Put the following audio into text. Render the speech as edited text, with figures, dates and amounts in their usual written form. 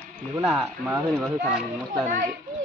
बेखौ ना माबा होनोबा होखानानै मस्ला होनांगौ।